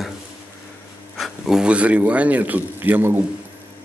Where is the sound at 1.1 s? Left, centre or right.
Centre.